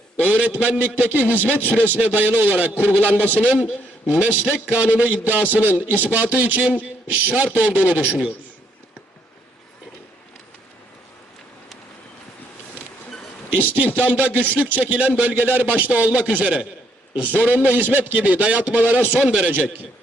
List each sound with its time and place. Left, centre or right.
0.2 s a man's voice: right
3.4 s a man's voice: right
13.6 s a man's voice: right